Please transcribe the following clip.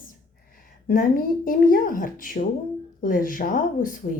На мій ім'я Гарчун лежав у своїй.